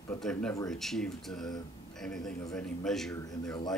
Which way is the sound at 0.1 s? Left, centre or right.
Centre.